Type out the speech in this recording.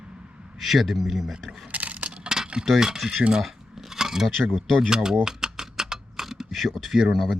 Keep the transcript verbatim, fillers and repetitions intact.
siedem milimetrów. I to jest przyczyna, dlaczego to działo i się otwiera nawet.